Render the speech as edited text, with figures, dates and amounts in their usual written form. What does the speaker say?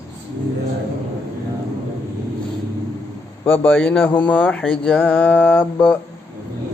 വബൈനഹുമാ ഹിജാബ്.